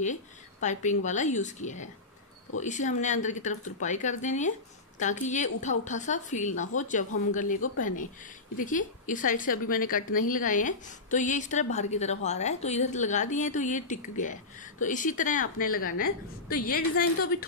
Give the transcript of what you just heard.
ये पाइपिंग वाला यूज़ किया है। तो इसे हमने अंदर की तरफ तुरपाई कर देनी है ताकि ये उठा उठा सा फील ना हो जब हम गले को पहने। ये देखिए इस साइड से अभी मैंने कट नहीं लगाए हैं तो ये इस तरह बाहर की तरफ आ रहा है, तो इधर लगा दिए हैं तो ये टिक गया है। तो इसी तरह आपने लगाना है। तो ये डिज़ाइन तो अभी